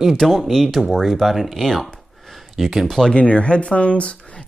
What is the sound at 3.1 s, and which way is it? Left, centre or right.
Speech, left.